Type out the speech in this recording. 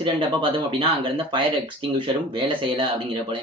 Accident அப்ப பார்த்தோம் அப்படின்னா அங்க இருந்த ஃபயர் எக்ஸ்டிங்யூஷரும் வேலை செய்யல அப்படிங்கிற போல.